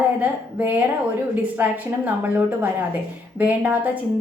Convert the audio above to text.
അതായത് വേറെ ഒരു ഡിസ്ട്രാക്ഷനും നമ്മളിലോട്ട് വരാതെ, വേണ്ടാത്ത ചിന്ത.